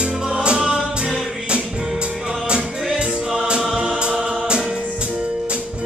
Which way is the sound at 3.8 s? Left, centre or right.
Right.